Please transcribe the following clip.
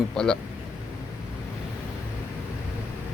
Pala.